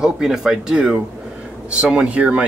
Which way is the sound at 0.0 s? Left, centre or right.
Centre.